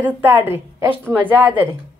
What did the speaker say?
ತಿರುಗ್ತಾಡ್ರಿ, ಎಷ್ಟು ಮಜಾ ಅದ ರೀ.